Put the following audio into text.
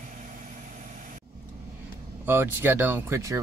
Well, just got done with QuikTrip.